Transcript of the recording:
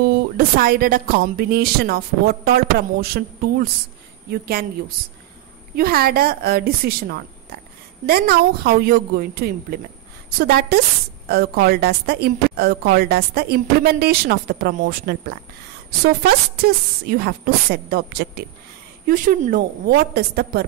Decided a combination of what all promotion tools you can use. You had a decision on that. Then now how you're going to implement. So that is called as the implementation of the promotional plan. So first is you have to set the objective. You should know what is the purpose.